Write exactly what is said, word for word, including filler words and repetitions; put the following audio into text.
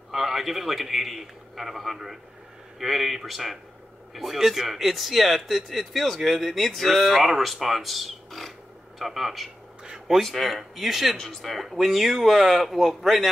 Uh, I give it like an eighty out of a hundred. You're at eighty percent. It feels it's, good. It's yeah. It, it feels good. It needs uh, Your throttle response, top notch. Well, it's there. You, you should there. When you uh, well right now.